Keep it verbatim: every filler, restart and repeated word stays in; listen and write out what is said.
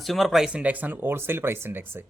Consumer price index and wholesale price index.